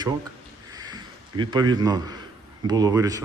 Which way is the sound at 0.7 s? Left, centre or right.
Centre.